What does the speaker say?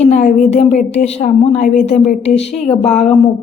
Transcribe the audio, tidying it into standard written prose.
నైవేద్యం పెట్టేసాము. నైవేద్యం పెట్టేసి ఇక బాగా.